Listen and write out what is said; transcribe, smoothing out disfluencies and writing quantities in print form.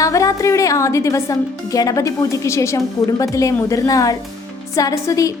നവരാത്രിയുടെ ആദ്യ ദിവസം ഗണപതി പൂജയ്ക്ക് ശേഷം കുടുംബത്തിലെ മുതിർന്ന ആൾ സരസ്വതി